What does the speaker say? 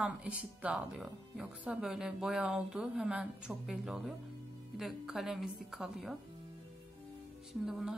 Tam eşit dağılıyor. Yoksa böyle boya olduğu hemen çok belli oluyor. Bir de kalem izi kalıyor. Şimdi bunu